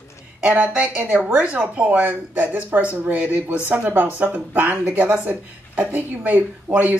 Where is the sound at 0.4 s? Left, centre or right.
Right.